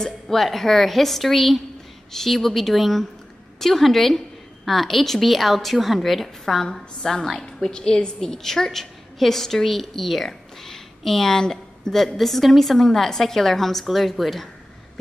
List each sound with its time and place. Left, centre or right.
0.0 s a woman's voice: centre; by 8.1 s left
8.2 s a woman's voice: centre
11.9 s a woman's voice: centre